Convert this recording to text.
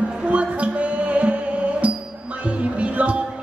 ว่าทะเล ไม่มีลม